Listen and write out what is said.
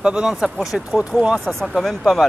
Pas besoin de s'approcher trop trop, hein, ça sent quand même pas mal.